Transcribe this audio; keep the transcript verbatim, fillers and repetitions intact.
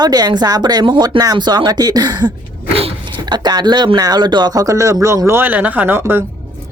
แดงสาบ่ได้มาหดน้ำสองอาทิตย์ อากาศเริ่มหนาวแล้วดอกเขาก็เริ่มร่วงโรยแล้วนะคะเนาะเบิ่ง